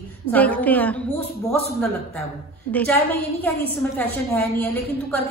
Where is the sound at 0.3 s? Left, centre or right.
Centre.